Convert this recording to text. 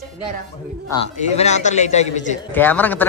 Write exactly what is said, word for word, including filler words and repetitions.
ആ, ഇവനത്ര late ആക്കിപ്പിച്ച് camera അങ്ങനെ തന്നെ.